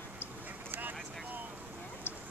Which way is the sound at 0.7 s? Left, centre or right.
Right.